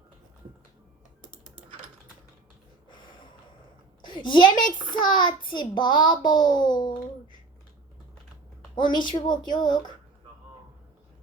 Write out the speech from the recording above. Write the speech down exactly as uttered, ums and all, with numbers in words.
Yemek saati babo. Oğlum hiçbir bok yok.